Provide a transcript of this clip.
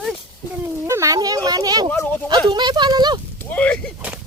หมานแห้งหมานแห้งเอาถุงแม่พ่อแล้วลูก